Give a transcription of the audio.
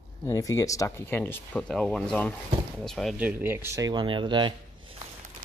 And if you get stuck, you can just put the old ones on. That's what I did to the XC one the other day.